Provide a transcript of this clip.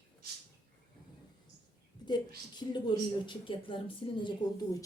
Bir de kirli görünüyor çekyatlarım silinecek olduğu için.